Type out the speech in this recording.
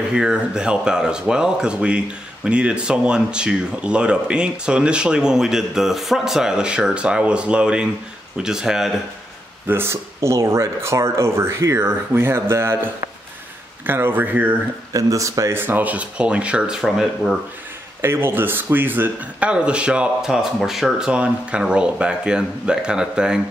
Here to help out as well, because we needed someone to load up ink. So initially when we did the front side of the shirts, I was loading. We just had this little red cart over here. We had that kind of over here in this space, and I was just pulling shirts from it. We're able to squeeze it out of the shop, toss more shirts on, kind of roll it back in, that kind of thing.